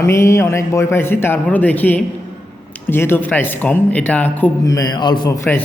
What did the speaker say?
আমি অনেক ভয় পাইছি, তারপরও দেখি যেহেতু প্রাইস কম, এটা খুব অল্প প্রাইস।